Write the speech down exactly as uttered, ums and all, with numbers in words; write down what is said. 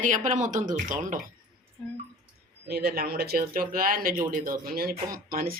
കരിവേപ്പില മൊത്തം തീർത്തോണ്ടോ? ഇനി ഇതെല്ലാം കൂടെ ചേർത്ത് വെക്കുക. എന്റെ ജോലി തീർന്നു. ഞാനിപ്പം മനസ്സിൽ.